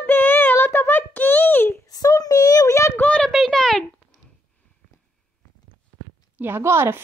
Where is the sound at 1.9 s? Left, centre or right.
Left.